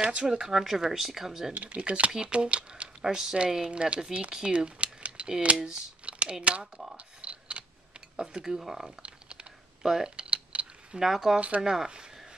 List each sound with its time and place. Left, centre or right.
0.0 s speech: centre
1.5 s speech: right
3.1 s speech: centre
3.7 s speech: right
6.0 s a sound: right
6.6 s speech: centre
7.0 s camera: right
8.2 s speech: centre
9.0 s typing: right
10.9 s speech: centre
11.3 s speech: right
11.6 s speech: centre